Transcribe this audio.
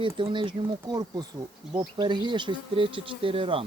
В нижньому корпусу, бо перги щось 3 чи 4 рамки.